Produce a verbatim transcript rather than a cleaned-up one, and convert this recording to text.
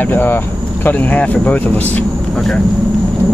I have to uh, cut it in half for both of us. Okay.